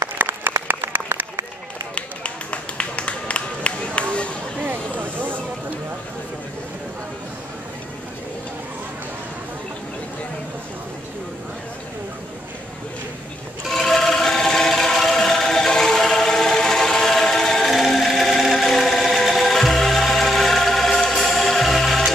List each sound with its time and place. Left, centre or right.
0.2 s applause: right
2.0 s run: left
4.6 s vehicle: right
13.7 s a sound: centre
17.6 s music: centre